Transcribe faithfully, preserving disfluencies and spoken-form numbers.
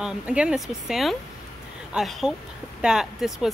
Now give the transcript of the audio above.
Um, again, this was Sam. I hope that this was